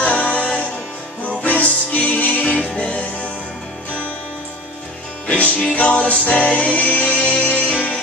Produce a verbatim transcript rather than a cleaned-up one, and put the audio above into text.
A whiskey evening. Is she gonna stay?